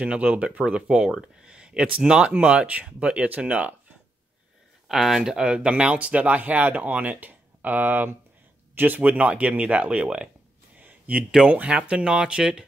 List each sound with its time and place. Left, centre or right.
0.0 s speech: centre
4.8 s speech: centre
10.8 s a sound: right
11.3 s speech: centre